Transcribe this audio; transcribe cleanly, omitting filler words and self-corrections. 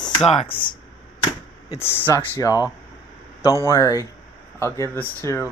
Sucks. It sucks, y'all. Don't worry. I'll give this to